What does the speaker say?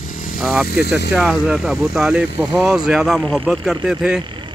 आपके चचा हज़रत अबू तालिब बहुत ज़्यादा मोहब्बत करते थे।